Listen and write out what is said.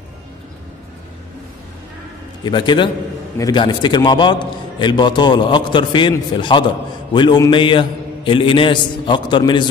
يبقى كده نرجع نفتكر مع بعض، البطالة أكتر فين؟ في الحضر، والأمية الإناث أكتر من الذكور.